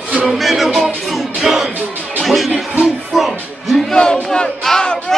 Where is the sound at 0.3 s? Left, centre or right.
Centre.